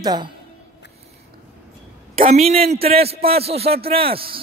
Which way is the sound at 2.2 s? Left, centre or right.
Right.